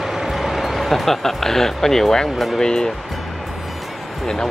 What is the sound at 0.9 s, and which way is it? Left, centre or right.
Speech, centre.